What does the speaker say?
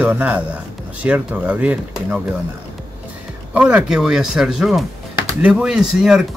Nada, ¿no es cierto, Gabriel? Que no quedó nada. Ahora, ¿qué voy a hacer yo? Les voy a enseñar.